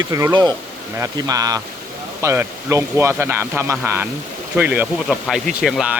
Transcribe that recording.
พิษณุโลกนะครับที่มา เปิดโรงครัวสนามทำอาหารช่วยเหลือผู้ประสบภัยที่เชียงราย